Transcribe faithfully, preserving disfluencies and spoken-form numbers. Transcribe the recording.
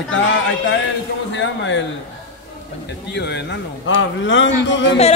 Ahí está, ahí está el, ¿cómo se llama? El, el tío de enano. Hablando de...